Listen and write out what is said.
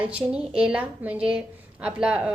दालचिनी, एला म्हणजे आपला.